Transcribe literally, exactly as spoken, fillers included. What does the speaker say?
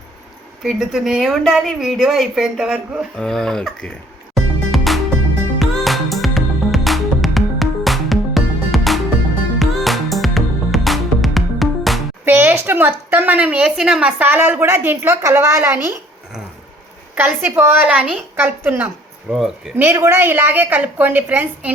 పిండుతూనే ఉండాలి వీడియో అయిపోయేంత వరకు. ఓకే. పేస్ట్ మొత్తం మనం వేసిన మసాలాలు కూడా దీంట్లో కలవాలని, కలిసిపోవాలని కలుపుతున్నాం. ఓకే. మీరు కూడా ఇలాగే కలుపుకోండి ఫ్రెండ్స్.